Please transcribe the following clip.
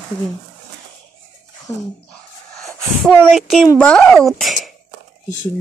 Sige. Freaking boat. Fishing.